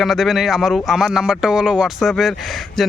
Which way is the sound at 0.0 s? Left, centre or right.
Centre.